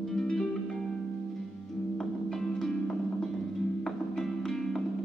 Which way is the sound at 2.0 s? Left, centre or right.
Centre.